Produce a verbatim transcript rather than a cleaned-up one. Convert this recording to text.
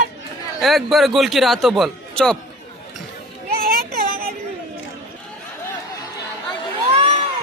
একবার গোলকির হাতো বল চপ।